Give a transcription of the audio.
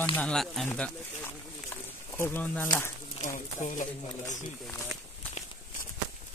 दानला, अन्त खोप्लाउन दानला। खोप्लाउन दानला।